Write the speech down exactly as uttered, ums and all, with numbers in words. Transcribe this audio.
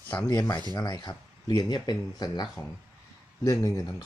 สามเหรียญหมายถึงอะไรครับ เหรียญเนี่ยเป็นสัญลักษณ์ของ เรื่องเงินเงินทอง